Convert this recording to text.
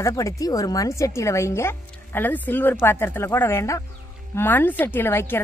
பதப்படுத்தி ஒரு மண் சட்டியில் வைங்க, அல்லது சில்வர் பாத்திரத்தில் கூட வேண்டாம், மண் சட்டியில் வைக்கிறது.